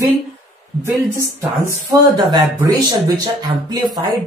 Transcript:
will just transfer the vibration which are amplified.